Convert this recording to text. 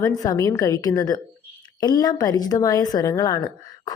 അവൻ സമയം കഴിക്കുന്നത്. എല്ലാം പരിചിതമായ സ്വരങ്ങളാണ്.